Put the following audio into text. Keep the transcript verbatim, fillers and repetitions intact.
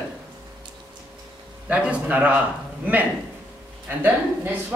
That is Nara, men. And then next.